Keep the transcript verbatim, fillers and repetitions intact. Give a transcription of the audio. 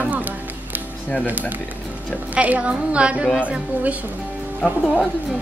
Kamu apa? Wishnya ada nanti di chat. Eh ya kamu nggak ada ngasih aku wish loh. Aku doa aja.